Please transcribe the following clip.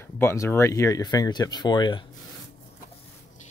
Buttons are right here at your fingertips for you.